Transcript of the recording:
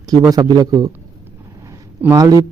Cuba సభ్యులకు. మాల్దీప్.